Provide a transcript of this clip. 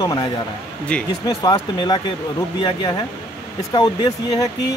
मनाया जा रहा है जी, जिसमें स्वास्थ्य मेला के रूप दिया गया है। इसका उद्देश्य ये है कि